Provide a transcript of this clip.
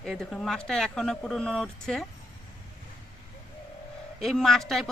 এই দেখুন মাছটা এখনো পুরো নড়ছে। এই মাছটাই।